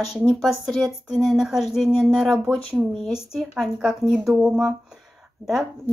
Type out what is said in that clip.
Наше непосредственное нахождение на рабочем месте, а никак не дома, да?